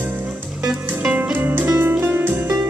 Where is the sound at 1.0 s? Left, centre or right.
Right.